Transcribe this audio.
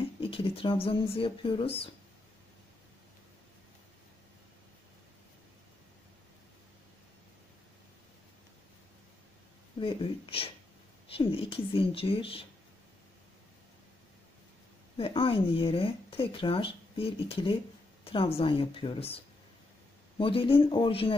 İkili trabzanımızı yapıyoruz. Ve 3. Şimdi 2 zincir ve aynı yere tekrar bir ikili trabzan yapıyoruz. Modelin orijinali.